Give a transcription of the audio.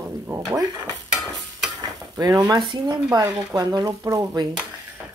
Digo, bueno. Pero más sin embargo, cuando lo probé,